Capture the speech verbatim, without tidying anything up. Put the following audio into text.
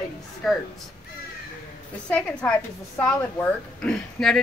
Ladies' skirts. The second type is the solid work. Now,